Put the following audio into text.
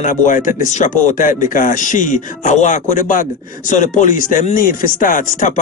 A boy take the strap out tight because she a walk with the bag. So the police them need to start stop.